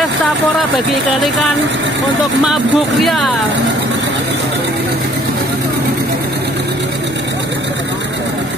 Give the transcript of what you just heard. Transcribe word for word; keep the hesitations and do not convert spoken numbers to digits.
Pesta pora bagi ikan-ikan untuk mabuk ria.